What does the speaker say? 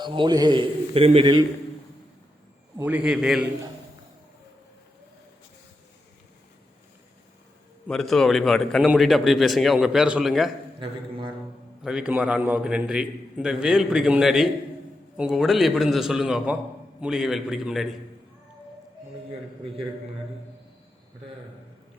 மூலிகை பிரமிடில் மூலிகை வேல் மருத்துவ வழிபாடு. கண்ணை மூடிட்டு அப்படியே பேசுங்க. உங்கள் பேர் சொல்லுங்கள். ரவிக்குமார். ரவிக்குமார் ஆன்மாவுக்கு நன்றி. இந்த வேல் பிடிக்க முன்னாடி உங்கள் உடல் எப்படி இருந்தது சொல்லுங்கள் அப்போ. மூலிகை வேல் பிடிக்க முன்னாடி. மூலிகை பிடிக்கிறதுக்கு முன்னாடி விட.